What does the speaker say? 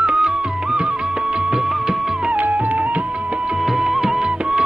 (no speech)